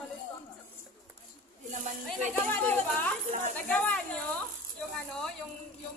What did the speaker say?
Hindi naman Ay, nagawa niyo ba? Nagawa niyo? Yung ano, yung